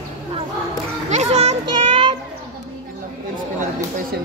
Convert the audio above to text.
Nice one, Ket! Pinaragin pa.